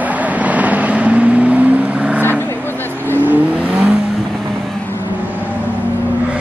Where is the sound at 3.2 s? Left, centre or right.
Right.